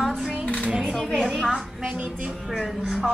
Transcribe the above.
Country, so we have many different.